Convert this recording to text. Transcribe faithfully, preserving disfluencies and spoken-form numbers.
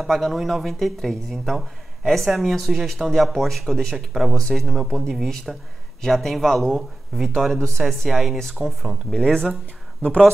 Pagando um e noventa e três. Então, essa é a minha sugestão de aposta que eu deixo aqui pra vocês. No meu ponto de vista, já tem valor, vitória do C S A aí nesse confronto, beleza? No próximo